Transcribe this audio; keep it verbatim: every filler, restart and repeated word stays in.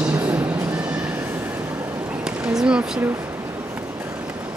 Vas-y mon filou.